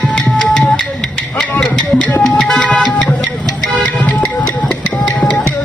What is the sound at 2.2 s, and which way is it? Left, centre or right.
Music, centre.